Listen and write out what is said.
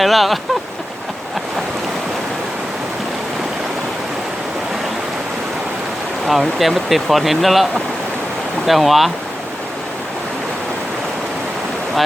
แล้ว เอาแกมาติดโขดหินนั่นแล้ว แต่หัว ไป